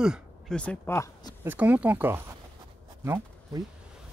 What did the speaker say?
Je sais pas. Est-ce qu'on monte encore? Non? Oui?